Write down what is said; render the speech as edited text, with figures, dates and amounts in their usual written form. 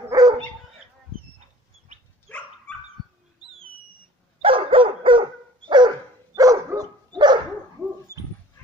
(no speech)